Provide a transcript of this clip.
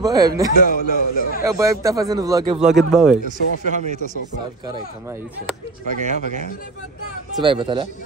Baueb, né? Não, não, não. É o Baueb que tá fazendo vlog, é o vlog do Baueb. Eu sou uma ferramenta só, pô. Salve, caralho, tamo aí, tio. Vai ganhar, vai ganhar? Você vai batalhar?